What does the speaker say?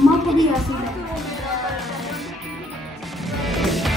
माँ को भी एसिड है।